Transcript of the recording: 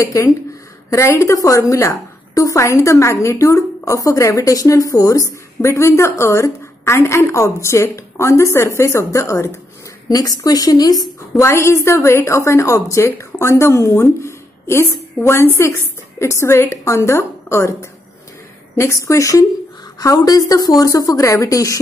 Second, write the formula to find the magnitude of a gravitational force between the earth and an object on the surface of the earth. Next question is, why is the weight of an object on the moon is 1/6 its weight on the earth? Next question, how does the force of a gravitation